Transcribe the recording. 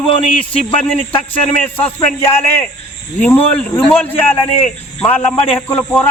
ఈ సిబ్బందిని తక్షణమే సస్పెండ్ చేయాలి, రిమూవ్ చేయాలని మా లంబాడి హక్కుల పోరా.